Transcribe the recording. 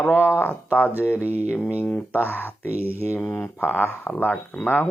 তাজরি মিন তাহতিহিম ফাআহলাকনাহুম।